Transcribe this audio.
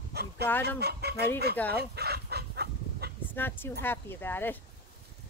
We've got him ready to go. He's not too happy about it.